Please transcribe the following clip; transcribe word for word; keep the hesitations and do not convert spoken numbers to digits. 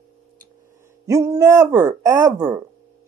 You never, ever.